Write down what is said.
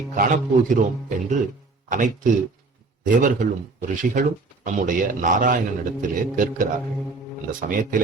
காணப்போகிறோம் என்று அனைத்து தேவர்களும் ரிஷிகளும் நம்முடைய நாராயணனிடத்திலே கேட்கிறார்கள். அந்த சமயத்திலே